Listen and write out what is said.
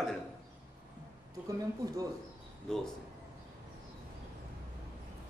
Adriano? Tô caminhando pros 12. 12.